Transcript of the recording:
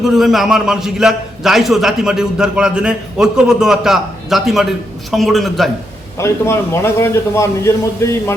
আমি আমার মানসিক যাইছো জাতি মাটি উদ্ধার করার জন্য ঐক্যবদ্ধ একটা জাতি মাটির সংগঠনের যাই। তাহলে তোমার মনে করেন যে তোমার নিজের মধ্যেই মানে।